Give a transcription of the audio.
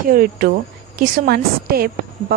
থিয়ৰিটো কিছুমান ষ্টেপ বা।